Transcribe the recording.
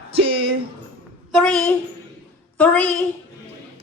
Two, three, three.